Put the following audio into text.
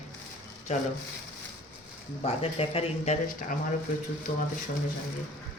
চলো, বাজার দেখার ইন্টারেস্ট আমারও প্রচুর তোমাদের সঙ্গে সঙ্গে।